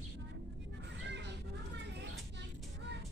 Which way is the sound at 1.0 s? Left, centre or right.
Right.